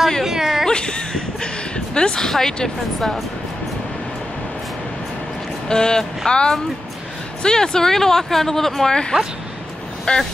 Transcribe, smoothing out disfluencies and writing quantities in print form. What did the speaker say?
Here. Look, this height difference though. So we're going to walk around a little bit more. What? Or